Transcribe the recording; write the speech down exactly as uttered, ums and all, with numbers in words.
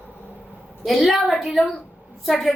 எல்லாவற்றிலும் சற்று.